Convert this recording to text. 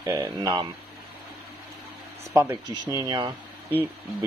nam spadek ciśnienia i